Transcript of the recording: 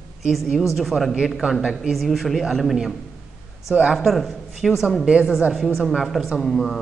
is used for a gate contact is usually aluminum. So after few some days or few some after some